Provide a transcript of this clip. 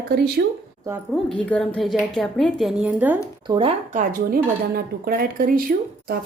કરીશું. તો આપણું ઘી ગરમ થઈ જાય એટલે આપણે તેની અંદર થોડા કાજુ અને બદામના ટુકડા એડ કરીશું. તો.